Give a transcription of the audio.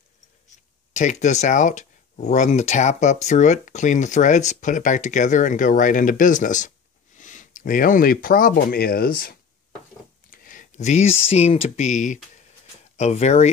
Take this out, run the tap up through it, clean the threads, put it back together, and go right into business. The only problem is these seem to be a very